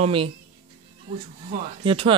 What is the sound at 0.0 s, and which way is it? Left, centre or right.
Speech, centre.